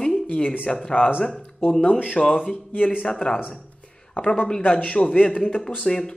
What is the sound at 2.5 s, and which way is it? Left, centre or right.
Speech, left.